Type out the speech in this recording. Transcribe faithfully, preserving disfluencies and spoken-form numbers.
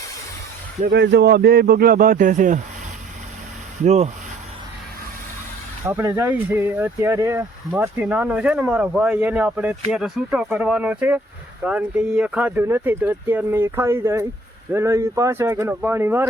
ને કઈ જો આ બે બગલા બાંધે છે. જો આપણે જઈએ છીએ અત્યારે, મારથી નાનો છે ને મારો ભાઈ, એને આપણે અત્યારે છૂટો કરવાનો છે, કારણ કે એ ખાધું નથી, તો અત્યારે એ ખાઈ જાય. વેલો એ પાંચ વાગ્યાનો પાણી મારે.